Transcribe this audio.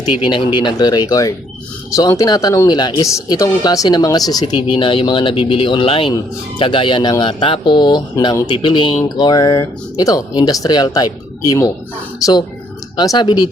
CCTV na hindi nagre-record. So ang tinatanong nila is itong klase ng mga CCTV na yung mga nabibili online, kagaya ng Tapo, ng TP-Link, or ito, industrial type, IMO. So ang sabi dito,